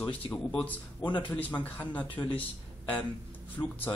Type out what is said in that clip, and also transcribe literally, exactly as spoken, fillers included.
Richtige U-Boots. Und natürlich, man kann natürlich ähm, Flugzeuge.